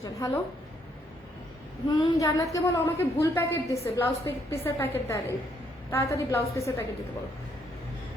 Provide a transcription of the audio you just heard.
Hello, জান্নাতকে বলো আমাকে ভুল প্যাকেট দিছে, ব্লাউজ পিসের প্যাকেট দেয় নাই। তাড়াতাড়ি ব্লাউজ পিসের প্যাকেট দিতে বলো।